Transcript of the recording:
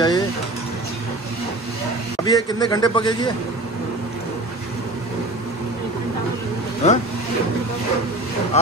ये अभी ये कितने घंटे पकेगी? हाँ?